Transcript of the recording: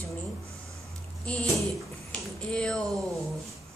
De mim. E eu.